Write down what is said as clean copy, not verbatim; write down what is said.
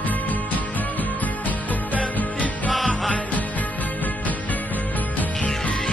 Und die Freiheit.